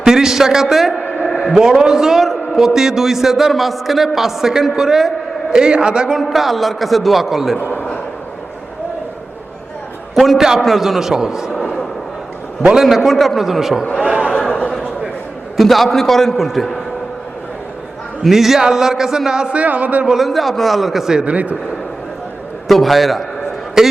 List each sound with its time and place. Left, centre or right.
0.0 s a man's voice: centre
6.3 s a man's voice: centre
10.2 s a man's voice: centre
11.5 s speech: centre
12.8 s a man's voice: centre
14.3 s a sound: centre
15.5 s a man's voice: centre
18.2 s a man's voice: centre
19.6 s a man's voice: right
20.1 s a man's voice: centre
21.2 s a man's voice: right
22.7 s a man's voice: centre